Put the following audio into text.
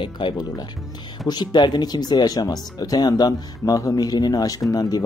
Kaybolurlar. Hurşit derdini kimseye açamaz. Öte yandan Mahı Mihri'nin aşkından